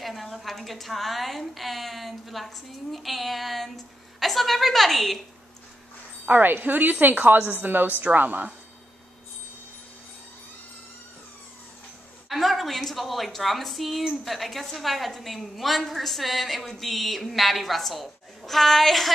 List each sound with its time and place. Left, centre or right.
0.0 s speech: centre
6.2 s a woman's voice: right
12.3 s speech: centre